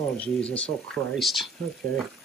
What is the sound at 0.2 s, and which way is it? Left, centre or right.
Speech, centre.